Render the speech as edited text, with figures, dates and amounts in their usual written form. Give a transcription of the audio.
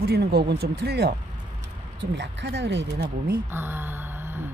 부리는 거하고는 좀 틀려. 좀 약하다 그래야 되나 몸이? 아.